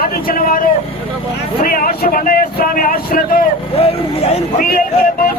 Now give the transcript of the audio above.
సాధించిన వారు శ్రీ ఆశు బండయ్య స్వామి ఆశీస్సులతో పిఎల్కే.